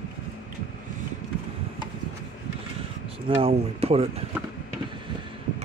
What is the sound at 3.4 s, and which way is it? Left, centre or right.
Speech, right.